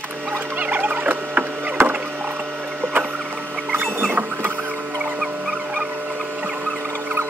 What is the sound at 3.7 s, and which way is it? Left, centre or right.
Rodents, right.